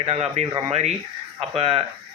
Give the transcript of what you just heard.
ஆயிட்டாங்க அப்படின்ற மாதிரி. அப்போ.